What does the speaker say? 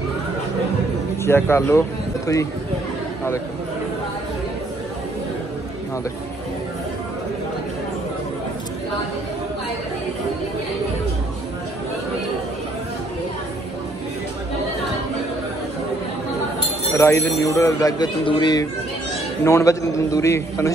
چیک کر لو ایتھوں جی۔ آ دیکھو، آ دیکھو۔ Rice, noodle, veg tandoori, non veg tandoori تہانوں۔